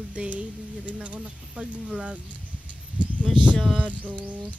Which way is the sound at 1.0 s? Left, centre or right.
Right.